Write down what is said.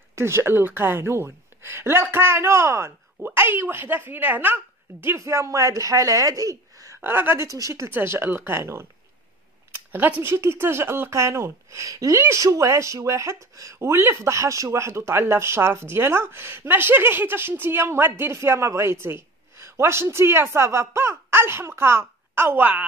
تلجأ للقانون، للقانون. واي وحده فينا هنا دير فيها ما هاد الحالة هادي راه غادي تمشي تلتجأ للقانون، غتمشي تلتجأ للقانون. اللي شوها شي واحد واللي فضحها شي واحد وطعن لها في الشرف ديالها، ماشي غير حيتاش نتيا ما ديري فيها ما بغيتي. واش نتيا ça va pas الحمقى؟ أو.